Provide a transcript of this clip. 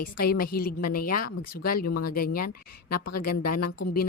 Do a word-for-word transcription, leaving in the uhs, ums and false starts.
Kayo mahilig manaya, magsugal, yung mga ganyan. Napakaganda ng kombinasyon.